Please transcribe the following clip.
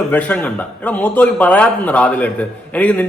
വിഷം കണ്ട എടാ മുഖത്തോക്കി പറയാത്തുന്ന ആദിലെടുത്ത് എനിക്ക്.